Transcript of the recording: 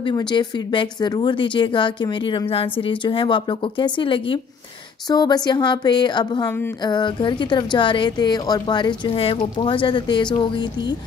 भी मुझे फ़ीडबैक ज़रूर दीजिएगा कि मेरी रमज़ान सीरीज़ जो है वो आप लोग को कैसी लगी। सो बस यहाँ पे अब हम घर की तरफ जा रहे थे और बारिश जो है वो बहुत ज़्यादा तेज़ हो गई थी।